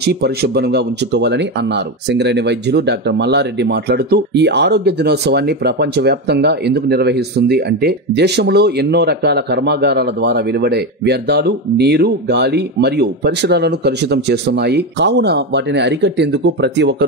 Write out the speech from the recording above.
పరిశుభ్రంగా ఉంచుకోవాలని అన్నారు. సింగరేణి వైద్యులు డాక్టర్ మల్లారెడ్డి మాట్లాడుతూ ఈ ఆరోగ్య దినోత్సవాన్ని ప్రపంచవ్యాప్తంగా ఎందుకు నిర్వహిస్తుంది అంటే దేశంలో ఎన్నో రకాల కర్మాగారాల ద్వారా వెలువడే వ్యర్థాలు నీరు, గాలి మరియు పరిసరాలను కలుషితం చేస్తున్నాయి. కావున వాటిని అరికట్టేందుకు ప్రతి ఒక్కరూ